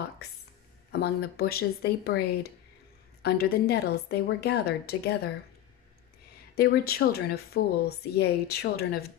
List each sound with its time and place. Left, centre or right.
0.9 s speech: left
6.5 s speech: left